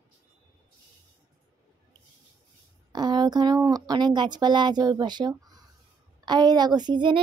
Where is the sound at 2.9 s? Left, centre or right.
Centre.